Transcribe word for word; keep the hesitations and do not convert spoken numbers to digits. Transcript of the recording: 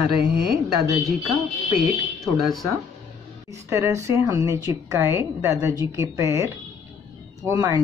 रहे हैं दादाजी का पेट थोड़ा सा। इस तरह से हमने चिपकाए दादाजी के पैर वो।